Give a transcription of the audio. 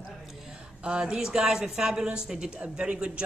These guys were fabulous. They did a very good job.